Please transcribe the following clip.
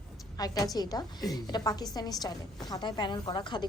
আরেকটা আছে এটা, এটা পাকিস্তানি স্টাইলে, হাতায় প্যানেল করা, খাদি।